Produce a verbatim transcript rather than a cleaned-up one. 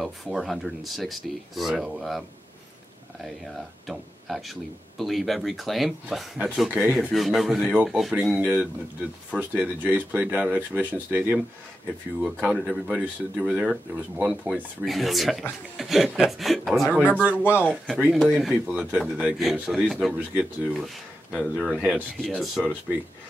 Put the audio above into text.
Four hundred and sixty. Right. So uh, I uh, don't actually believe every claim, but That's okay. If you remember the opening, uh, the first day the Jays played down at Exhibition Stadium, if you counted everybody who said they were there, there was one point three million. That's right. I remember it well. Three million people attended that game, so these numbers get to, uh, they're enhanced, Yes. to, so to speak.